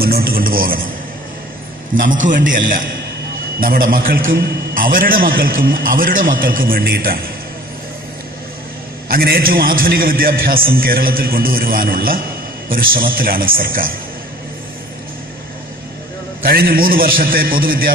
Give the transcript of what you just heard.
മുന്നോട്ട് കൊണ്ടുപോകണം. നമുക്ക് വേണ്ടിയല്ല, നമ്മുടെ മക്കൾക്കും അവരുടെ മക്കൾക്കും അവരുടെ മക്കൾക്കും വേണ്ടിയിട്ടാണ്. അങ്ങനെ ഏറ്റവും ആധുനിക വിദ്യാഭ്യാസം കേരളത്തിൽ കൊണ്ടുവരുവാനുള്ള ഒരു ശ്രമത്തിലാണ് സർക്കാർ. കഴിഞ്ഞ 3 വർഷത്തെ പൊതുവിദ്യാഭ്യാസ